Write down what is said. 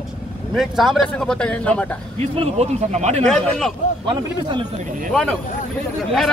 మీకు సామరస్యంగా పోతే ఏంటన్నమాట? పీస్ఫుల్ గా పోతుంది సార్, నా మాట. లేదు, విన్నాం. వాళ్ళని పిలిపిస్తాను సార్ ఇక్కడికి. పోను.